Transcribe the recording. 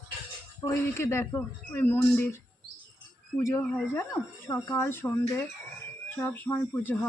ওইদিকে দেখো ওই মন্দির, পুজো হয় জানো, সকাল সন্ধে সব সময় পুজো হয়।